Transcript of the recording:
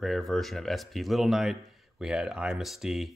Rare version of SP Little Knight. We had Aimesty.